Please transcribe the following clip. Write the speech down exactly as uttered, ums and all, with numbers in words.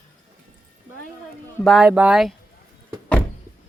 Bye bye.